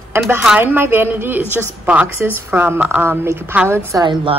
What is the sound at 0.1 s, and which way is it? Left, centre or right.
A woman's voice, centre.